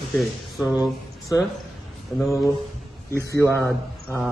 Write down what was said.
Okay, so sir, if you are